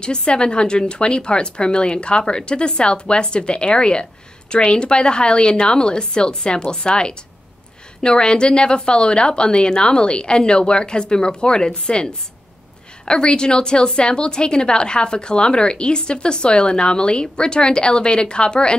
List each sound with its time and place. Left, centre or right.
0.0 s a woman's voice: left